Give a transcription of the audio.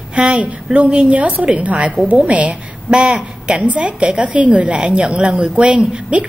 2. Luôn ghi nhớ số điện thoại của bố mẹ. 3. Cảnh giác kể cả khi người lạ nhận là người quen, biết.